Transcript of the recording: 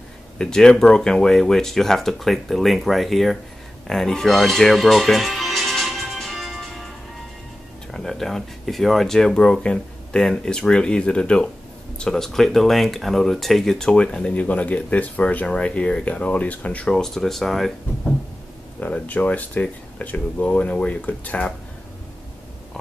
The jailbroken way, which you have to click the link right here, and if you are jailbroken, turn that down. If you are jailbroken, then it's real easy to do. So just click the link and it'll take you to it, and then you're gonna get this version right here. It got all these controls to the side. Got a joystick that you could go anywhere, you could tap.